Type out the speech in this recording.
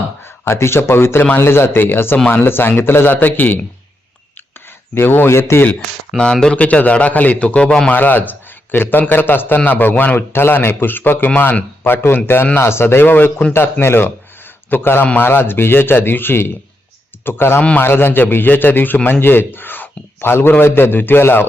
अतिशय पवित्र मानले जाते. असं सांगितलं जातं की देहू येथील नांदुरकीच्या झाडाखाली तुकोबा महाराज कीर्तन करत असताना भगवान विठ्ठलाने पुष्पक विमान पाठवून त्यांना सदैव वैकुंठात नेलं. तुकाराम महाराजांच्या बीजेच्या दिवशी म्हणजेच फाल्गुन वैद्य द्वितीयाला.